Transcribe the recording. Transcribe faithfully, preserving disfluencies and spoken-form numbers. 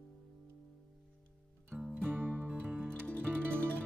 (no speech)